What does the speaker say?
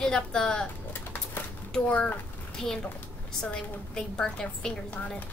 Up the door handle so they burnt their fingers on it.